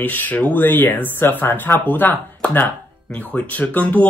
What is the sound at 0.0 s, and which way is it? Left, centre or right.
Speech, left.